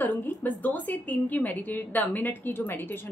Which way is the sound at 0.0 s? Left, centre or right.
Left.